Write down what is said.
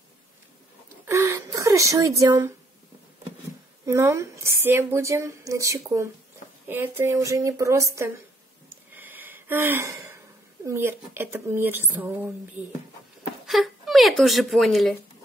Ну хорошо, идем. Но все будем начеку. Это уже не просто мир, это мир зомби. Ха, мы это уже поняли.